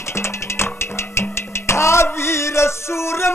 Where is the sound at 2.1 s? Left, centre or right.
Left.